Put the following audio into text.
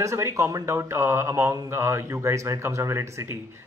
There's a very common doubt among you guys when it comes down to electricity.